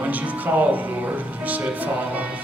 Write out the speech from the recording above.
Ones you've called, Lord, you said follow.